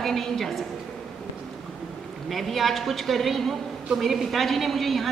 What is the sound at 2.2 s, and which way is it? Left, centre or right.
A woman's voice, centre.